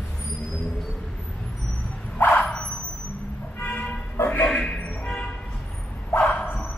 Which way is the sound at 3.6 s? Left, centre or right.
Left.